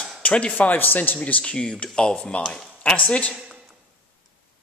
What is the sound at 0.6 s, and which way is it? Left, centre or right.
Speech, left.